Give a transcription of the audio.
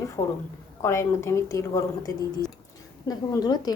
ফোড়ন। কড়াইয়ের মধ্যে আমি তেল গরম হতে দিয়ে দিই। দেখো বন্ধুরা, তেল।